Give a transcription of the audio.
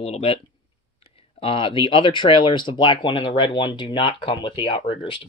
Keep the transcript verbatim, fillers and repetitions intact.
A little bit. Uh, the other trailers, the black one and the red one, do not come with the outriggers to